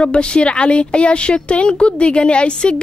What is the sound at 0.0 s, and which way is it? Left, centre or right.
A woman's voice, left.